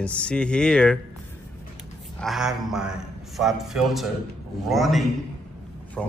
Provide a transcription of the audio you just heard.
Can see here, I have my FabFilter running from